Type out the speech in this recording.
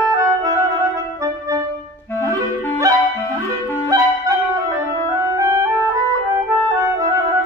(no speech)